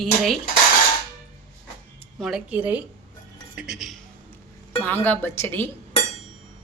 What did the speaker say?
கீரை, முளைக்கீரை, மாங்காய் பச்சடி.